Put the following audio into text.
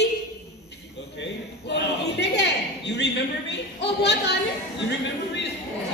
Okay. Wow. Kokilegei. You remember me? Obwoton? You remember me?